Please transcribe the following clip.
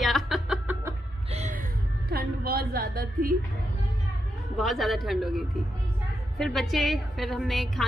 ठंड बहुत ज़्यादा थी, बहुत ज़्यादा ठंड हो गई थी। फिर हमने।